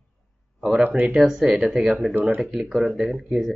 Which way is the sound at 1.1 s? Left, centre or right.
Centre.